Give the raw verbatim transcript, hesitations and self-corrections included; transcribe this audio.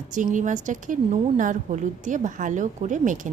চিংড়ি মাছটাকে নুন আর হলুদ দিয়ে ভালো করে মেখে।